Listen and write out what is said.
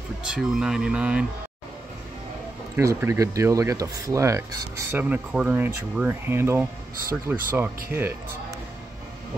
For $2.99. Here's a pretty good deal. Look at the Flex 7¼ inch rear handle circular saw kit.